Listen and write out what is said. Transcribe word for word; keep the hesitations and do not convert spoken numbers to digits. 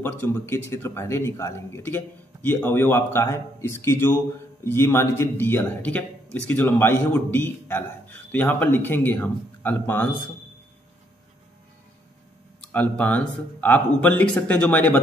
पर चुंबकीय क्षेत्र पहले निकालेंगे, ठीक है। ये अवयव आपका है, इसकी जो ये मान लीजिए डी एल है, ठीक है, इसकी जो लंबाई है वो डी एल है। तो यहाँ पर लिखेंगे हम अल्पांश, अल्पांश आप ऊपर लिख सकते हैं जो मैंने।